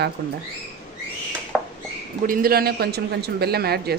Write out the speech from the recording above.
కాకుండా. ఇప్పుడు ఇందులోనే కొంచెం కొంచెం బెల్లం యాడ్.